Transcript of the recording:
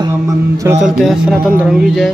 चलो चलते हैं, सनातन धर्म की जय।